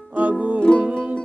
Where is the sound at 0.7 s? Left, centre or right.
Left.